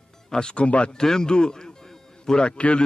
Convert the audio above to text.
Mas combatendo por aqueles.